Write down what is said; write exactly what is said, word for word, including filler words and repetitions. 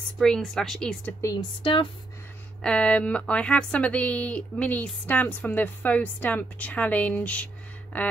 Spring slash Easter themed stuff. Um, I have some of the mini stamps from the faux stamp challenge. Uh,